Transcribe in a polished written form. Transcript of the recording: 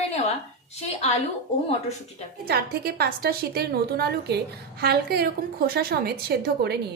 নেওয়া সেই আলু ও মটরশুঁটিটাকে 4 থেকে 5টা শীতের নতুন আলুকে হালকা এরকম খোসা সমেত সেদ্ধ করে নিয়ে।